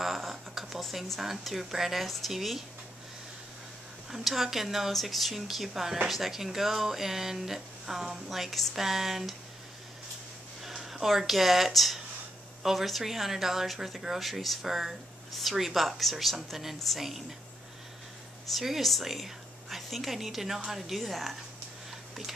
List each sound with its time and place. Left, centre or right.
0.0 s a sound: centre
1.2 s speech: centre
4.1 s speech: centre
10.6 s speech: centre
18.5 s speech: centre